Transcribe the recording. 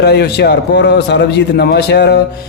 Hoshiarpur, Sarabjit Nawanshahr.